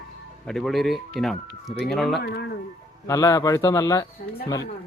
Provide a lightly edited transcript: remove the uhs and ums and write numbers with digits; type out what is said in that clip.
അടിപൊളി ഒരു ഇനമാണ്. അപ്പോൾ ഇങ്ങനെയുള്ള നല്ല പഴുത്ത നല്ല സ്മെൽ.